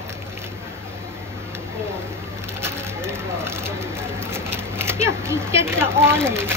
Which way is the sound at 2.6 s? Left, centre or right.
Centre.